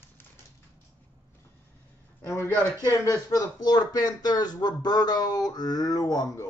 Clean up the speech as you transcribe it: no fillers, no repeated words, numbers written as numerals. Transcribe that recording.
And we've got a canvas for the Florida Panthers, Roberto Luongo.